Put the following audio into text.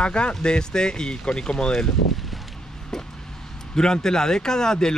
De este icónico modelo. Durante la década de